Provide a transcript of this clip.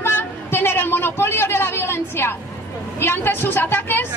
Tener el monopolio de la violencia. Y ante sus ataques,